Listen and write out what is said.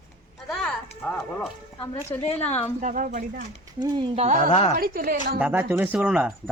দাদা, হ্যাঁ বলো। আমরা চলে এলাম দাদার বাড়ি। দাদা বাড়ি চলে এলাম। দাদা চলে এসেছে বলো না।